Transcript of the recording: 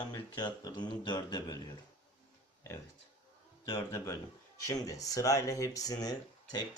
İskambil kağıtlarını dörde bölüyorum. Evet. Dörde böldüm. Şimdi sırayla hepsini tek